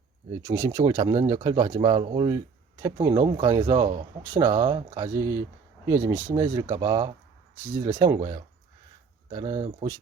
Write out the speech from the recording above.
중심축을 잡는 역할도 하지만 올 태풍이 너무 강해서 혹시나 가지 휘어짐이 심해질까봐 지지대를 세운 거예요. 일단은.